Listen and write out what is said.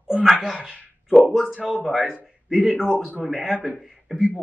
Oh my gosh. So it was televised. They didn't know what was going to happen, and people